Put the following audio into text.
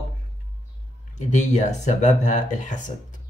دي سببها الحسد.